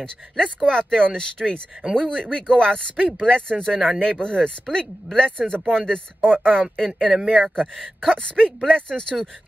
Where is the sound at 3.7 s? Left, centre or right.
Centre.